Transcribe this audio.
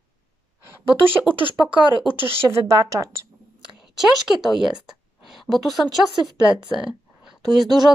Bo tu się uczysz pokory, uczysz się wybaczać. Ciężkie to jest, bo tu są ciosy w plecy, tu jest dużo.